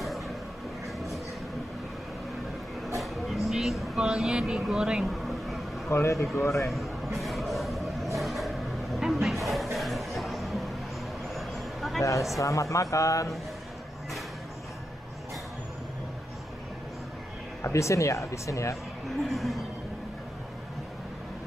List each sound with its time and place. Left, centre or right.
3.4 s speech: centre
5.0 s vehicle: centre
5.9 s speech: left
7.2 s vehicle: centre
12.4 s speech: left
17.6 s speech: left
19.0 s speech: centre